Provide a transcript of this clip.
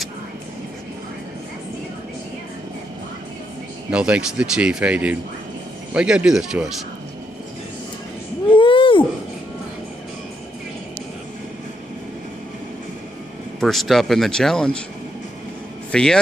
No thanks to the chief. Hey, dude. Why you gotta do this to us? Woo! First up in the challenge, Fiesta.